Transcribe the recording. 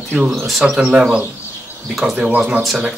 Until a certain level, because they was not selected.